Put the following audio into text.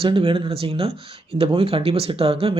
Send வேணும்னு நினச்சிங்கன்னா இந்த பூமி கண்டிப்பாக செட் ஆகுங்க.